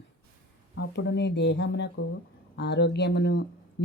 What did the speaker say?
అప్పుడు నీ దేహమునకు ఆరోగ్యమును.